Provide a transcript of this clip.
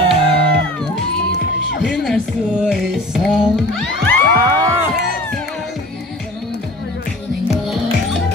빛날 수 있어.